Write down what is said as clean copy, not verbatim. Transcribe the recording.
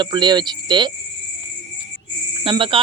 பிள்ளைய வச்சுக்கிட்டு நம்ம.